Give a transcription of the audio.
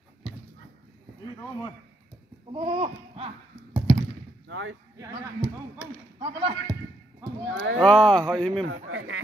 Nice. Hoih himhim.